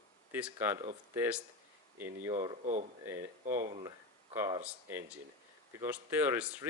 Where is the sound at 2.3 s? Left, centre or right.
Right.